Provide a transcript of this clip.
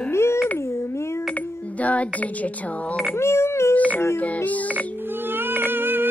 Mew, mew, mew, mew. The Digital Mew, mew, Circus. Mew, mew.